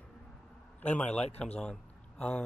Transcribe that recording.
And my light comes on.